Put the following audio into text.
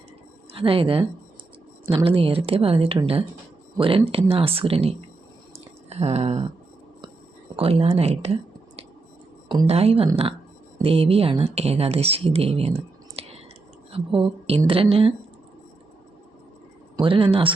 അതായത് നമ്മൾ നേരത്തെ പറഞ്ഞിട്ടുണ്ട്, മുരൻ എന്ന അസുരനെ കൊല്ലാനായിട്ട് ഉണ്ടായി വന്ന ദേവിയാണ് ഏകാദശി ദേവിയെന്ന്. അപ്പോൾ ഇന്ദ്രന് മുരൻ എന്ന